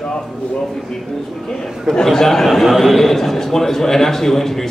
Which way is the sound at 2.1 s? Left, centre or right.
Centre.